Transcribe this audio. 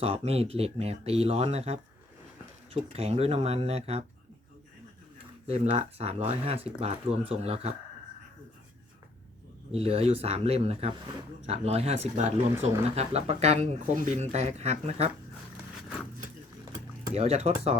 สอบมีดเหล็กแหนบตีร้อนนะครับ ชุบแข็งด้วยน้ำมันนะครับ เล่มละ 350 บาทรวมส่งแล้วครับ มีเหลืออยู่ 3 เล่มนะครับ 350 บาทรวมส่งนะครับ รับประกันคมบินแตกหักนะครับ เดี๋ยวจะทดสอบ